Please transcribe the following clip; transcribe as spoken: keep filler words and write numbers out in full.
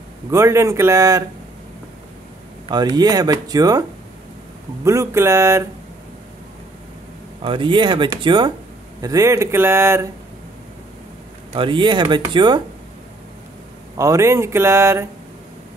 Golden colour. और ये है बच्चों ब्लू कलर। और ये है बच्चों रेड कलर। और ये है बच्चों ऑरेंज कलर।